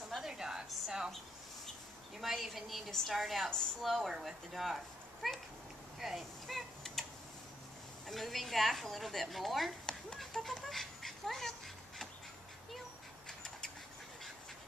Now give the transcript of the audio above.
Some other dogs, so you might even need to start out slower with the dog. Break. Good. Come here. I'm moving back a little bit more. Come on, up, up, up. Line up. Heel.